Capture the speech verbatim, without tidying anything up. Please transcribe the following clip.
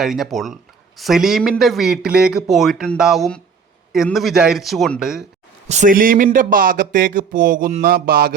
കഴിഞ്ഞപ്പോൾ സലീമിന്റെ വീട്ടിലേക്ക് പോയിട്ടുണ്ടാവും എന്ന് വിചാരിച്ചുകൊണ്ട് സലീമിന്റെ ഭാഗത്തേക്ക് പോകുന്ന ഭാഗ.